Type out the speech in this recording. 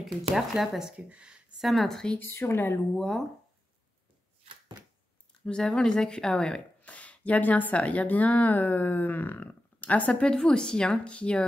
Quelques cartes là parce que ça m'intrigue sur la loi. Nous avons les accus. Ah ouais. Il y a bien ça. Il y a bien... Alors ça peut être vous aussi, hein, qui...